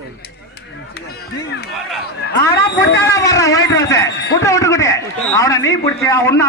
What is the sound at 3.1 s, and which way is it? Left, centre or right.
A man's voice, centre.